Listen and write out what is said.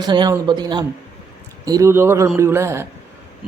அணியான வந்து பார்த்திங்கன்னா 20 ஓவர்கள் முடிவில்.